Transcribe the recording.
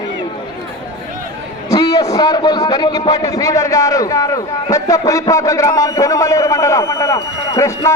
GSR bulls Garikipati Sridhar గారు, పెద్ద పులిపాక గ్రామం, పెనుమలూరు మండలం, కృష్ణా.